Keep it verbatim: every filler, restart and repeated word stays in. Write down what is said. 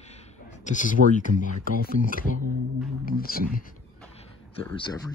This is where you can buy golfing clothes, and there's everything.